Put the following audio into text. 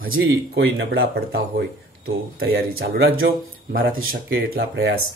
હજી કોઈ નબળા પડતા હોય તો તૈયારી ચાલુ રાખજો. મારાથી શક્ય એટલા પ્રયાસ.